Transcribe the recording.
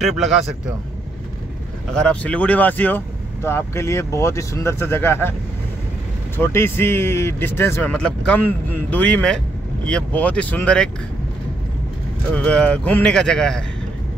Trip लगा सकते हो। अगर आप सिलीगुड़ी वासी हो तो आपके लिए बहुत ही सुंदर सा जगह है। छोटी सी डिस्टेंस में, मतलब कम दूरी में ये बहुत ही सुंदर एक घूमने का जगह है।